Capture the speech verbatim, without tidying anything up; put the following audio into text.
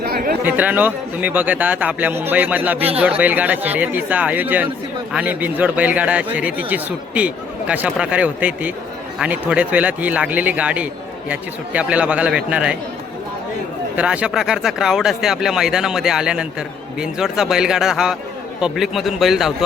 मित्रांनो, तुम्ही बघत आहात आपल्या मुंबईमधला बिनजोड बैलगाडा शर्यतीचा आयोजन आणि बिनजोड बैलगाडा शर्यतीची सुट्टी कशा प्रकारे होते ती आणि थोड्याच वेळात ही लागलेली गाडी याची सुट्टी आपल्याला बघायला भेटणार आहे. तर अशा प्रकारचा क्राऊड असते आपल्या मैदानामध्ये आल्यानंतर. बिनजोडचा बैलगाडा हा पब्लिकमधून बैल धावतो.